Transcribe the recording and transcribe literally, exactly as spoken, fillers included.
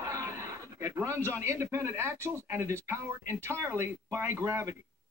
It runs on independent axles, and it is powered entirely by gravity.